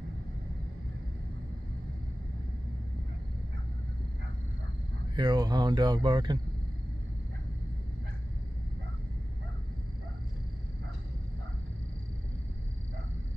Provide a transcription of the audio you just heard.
Hear old hound dog barking.